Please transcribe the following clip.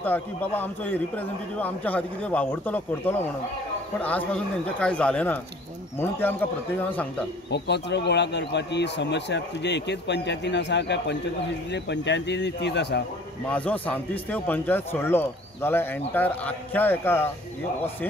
की बाबा आमचो रिप्रेझेंटेटीव आमच्या खातीर कितें वावरतलो करतलो म्हणून, पण आज पासून तेंचें कांय जालें ना म्हणून ते आमकां प्रत्येक जाणां सांगता. हो कचरो गोळा करपाची समस्या तुजे एकेच पंचायतीन आसा काय पंचक्रोशींतले पंचायतीन तीच आसा? म्हाजो सांतिस्तेव पंचायत सोडलो जाल्यार एंटायर आख्ख्या हेका हो सेम.